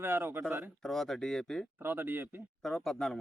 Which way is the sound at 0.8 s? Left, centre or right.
Centre.